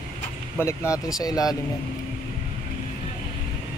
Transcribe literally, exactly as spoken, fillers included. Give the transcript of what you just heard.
Balik natin sa ilalim yan.